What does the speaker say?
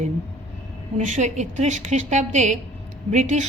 1931 খ্রিস্টাব্দে ব্রিটিশ।